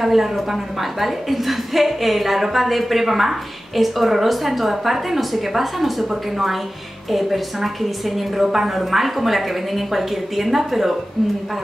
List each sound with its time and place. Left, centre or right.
0.0 s a woman's voice: centre